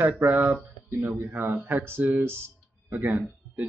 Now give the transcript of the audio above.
Tecwrap, you know, we have hexes. Again, they